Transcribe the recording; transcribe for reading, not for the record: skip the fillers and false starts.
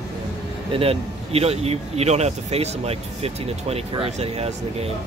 And then you don't have to face him like 15 to 20 carries that he has in the game.